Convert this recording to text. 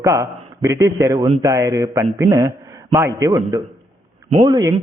ಬ್ರಿಟಿಷರು ಉಂತಾಯರು ಪನ್ಪಿನ ಮಾಹಿತಿ ಉಂಡು. ಮೂಲು.